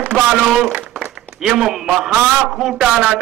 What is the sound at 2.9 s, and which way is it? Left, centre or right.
Speech, centre.